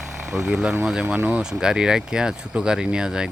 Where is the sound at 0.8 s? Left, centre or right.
Centre.